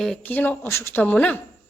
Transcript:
কি যেন অশোক স্তম্ভ না?